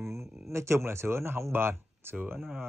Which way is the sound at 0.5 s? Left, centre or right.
Right.